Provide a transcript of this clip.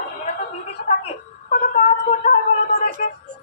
এরা তো বিদেশে থাকে, কত কাজ করতে হয় বলো তোদেরকে।